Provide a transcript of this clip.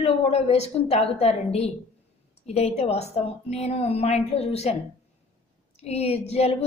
కూడా వేసుకుని తాగుతారండి. ఇదైతే వాస్తవం. నేను మా ఇంట్లో చూశాను. ఈ జలుబు.